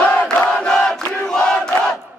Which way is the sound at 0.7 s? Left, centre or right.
Centre.